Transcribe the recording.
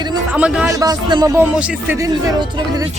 Ama galiba sinema bomboş, istediğimiz yere oturabiliriz.